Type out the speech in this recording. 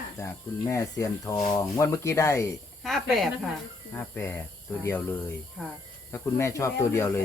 จากคุณแม่เซียนทองงวดเมื่อกี้ได้ 58ค่ะ 58ตัวเดียวเลย ค่ะ ถ้าคุณแม่ชอบตัวเดียวเลย